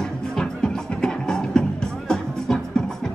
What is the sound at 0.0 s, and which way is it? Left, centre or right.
Music, centre.